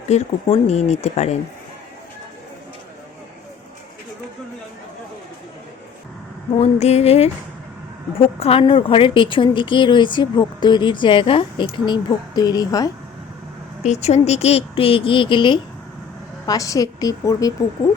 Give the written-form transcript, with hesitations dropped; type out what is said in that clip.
Coupon নিয়ে নিতে পারেন। মন্দিরের ভোগ খাওয়ানোর ঘরের পেছন দিকেই রয়েছে ভোগ তৈরির জায়গা, এখানেই ভোগ তৈরি হয়। পেছন দিকে একটু এগিয়ে গেলে পাশে একটি পড়বে পুকুর।